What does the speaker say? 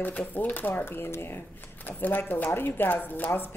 With the Fool card being there, I feel like a lot of you guys lost.